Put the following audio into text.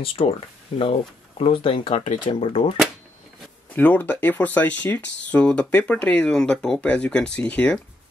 Installed. Now close the ink cartridge chamber door. Load the A4 size sheets. So the paper tray is on the top, as you can see here.